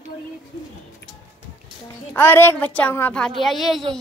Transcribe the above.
और एक बच्चा वहाँ भाग गया। ये।